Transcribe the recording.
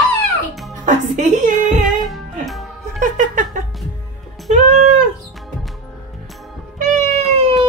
I see you.